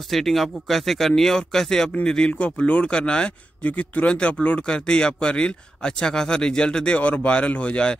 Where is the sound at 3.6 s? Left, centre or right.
Left.